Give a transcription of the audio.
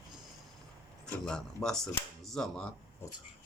Tırnağına bastırdığımız zaman otur.